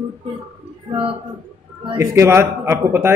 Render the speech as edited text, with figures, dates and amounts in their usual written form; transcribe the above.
इसके बाद आपको पता है।